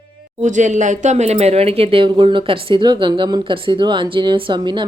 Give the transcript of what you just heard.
ಪೂಜೆ ಎಲ್ಲ ಆಯಿತು. ಆಮೇಲೆ ಮೆರವಣಿಗೆ ದೇವ್ರುಗಳ್ನು ಕರೆಸಿದ್ರು, ಗಂಗಮ್ಮನ ಕರೆಸಿದ್ರು, ಆಂಜನೇಯ ಸ್ವಾಮಿನ.